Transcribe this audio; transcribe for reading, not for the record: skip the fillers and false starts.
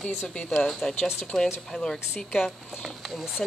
These would be the digestive glands or pyloric ceca. In the center.